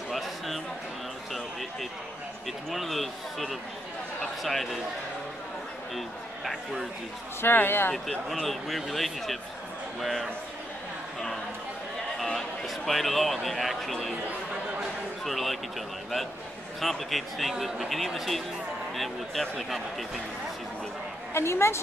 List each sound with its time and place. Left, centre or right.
0.1 s a sound: centre
2.4 s speech: centre
5.9 s a man's voice: centre
7.4 s speech: left
7.9 s speech: centre
12.4 s a man's voice: centre
15.2 s speech: centre
16.8 s speech: centre
21.3 s a woman's voice: left